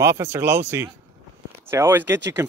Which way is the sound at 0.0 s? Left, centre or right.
Centre.